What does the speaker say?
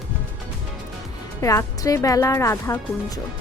রাত্রেবেলা রাধাকুঞ্জ।